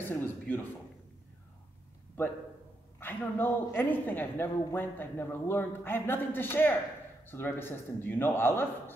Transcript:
Said it was beautiful. But I don't know anything. I've never went, I've never learned. I have nothing to share. So the Rebbe says to him, do you know Aleph?